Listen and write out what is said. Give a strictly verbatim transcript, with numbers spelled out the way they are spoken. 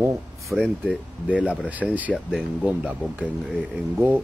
Frente de la presencia de Ngonda, porque Ngo.